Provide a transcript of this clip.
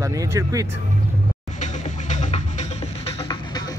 Dar nu e circuit.